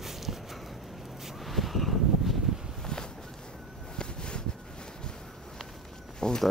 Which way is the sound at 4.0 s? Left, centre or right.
Left.